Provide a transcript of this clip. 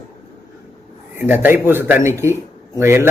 இந்த தைப்பூச தண்ணிக்கு உங்கள் எல்லா